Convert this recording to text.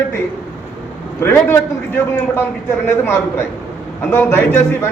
పెట్టి ప్రైవేటు వ్యక్తులకి జేబులు నింపడానికి ఇచ్చారనేది మా అభిప్రాయం. అందువల్ల దయచేసి.